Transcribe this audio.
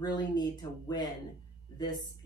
Really need to win this.